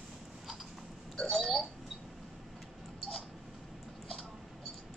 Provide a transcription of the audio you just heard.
Эйе.